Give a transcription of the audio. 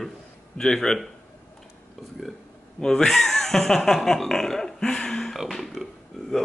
J Fred. What's good? What's good? Good.